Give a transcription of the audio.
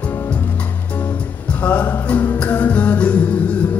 遥かなる。